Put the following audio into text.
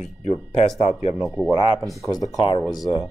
You're passed out, you have no clue what happened because the car was